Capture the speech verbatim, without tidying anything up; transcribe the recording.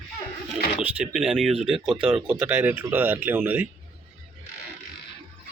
మీకు stepney unused, కొత్త కొత్త టైర్ ఎట్లుంటుందో అట్లే ఉన్నది.